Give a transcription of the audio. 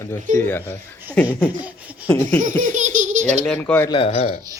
જો ચેવી હ એલિયન કહો એટલે હ.